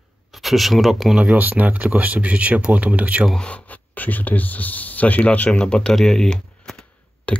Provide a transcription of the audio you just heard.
W przyszłym roku na wiosnę, jak tylko zrobi się ciepło, to będę chciał przyjść tutaj z zasilaczem na baterię i te